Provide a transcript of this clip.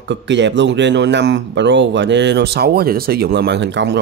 Cực kỳ đẹp luôn. Reno 5 Pro và Reno 6 thì nó sử dụng là màn hình cong rồi.